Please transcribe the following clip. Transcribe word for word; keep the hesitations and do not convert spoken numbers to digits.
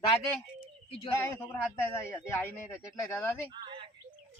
દાદે ઈ જો. એ છોકરા હાથ જાય, હજી આવી નહીં રહે એટલે દાદાજી.